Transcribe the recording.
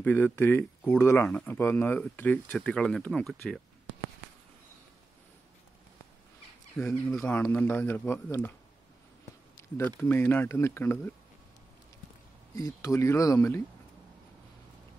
അപ്പോൾ ഇത് ഇത്തിരി കൂടുതലാണ്. അപ്പോൾ ഒന്ന് ഇത്തിരി ചെത്തിക്കളഞ്ഞിട്ട് നമുക്ക് ചെയ്യാം. ഇത് നിങ്ങൾ കാണുന്നുണ്ടാകും ചിലപ്പോൾ. ഇതുണ്ടോ, ഇതിന്റെ അകത്ത് മെയിനായിട്ട് നിൽക്കേണ്ടത് ഈ തൊലികൾ തമ്മിൽ.